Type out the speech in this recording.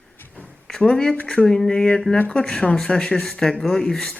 Człowiek czujny jednak otrząsa się z tego i wstaje.